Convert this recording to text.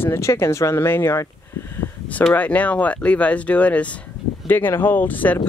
And the chickens run the main yard. So right now what Levi's doing is digging a hole to set a